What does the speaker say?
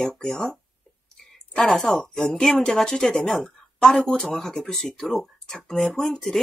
되었고요. 따라서 연계 문제가 출제되면 빠르고 정확하게 풀 수 있도록 작품의 포인트를